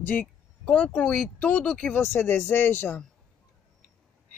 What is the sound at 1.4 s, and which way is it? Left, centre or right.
Speech, left.